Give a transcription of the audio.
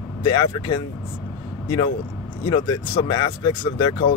The Africans, you know, some aspects of their culture.